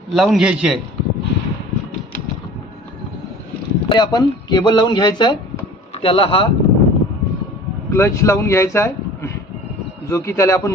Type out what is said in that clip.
लावून घ्यायची आहे. आपण केबल लावून घ्यायचा आहे, त्याला हा क्लच लावून घ्यायचा आहे, जो की त्याला आपण.